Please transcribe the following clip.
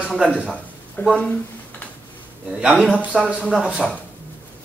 상간재살 혹은 양인합살, 상간합살.